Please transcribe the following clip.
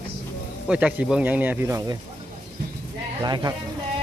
โอ้ยจักสีเบิ่งหยังเนี่ยพี่น้องเอ้ย หลายครับ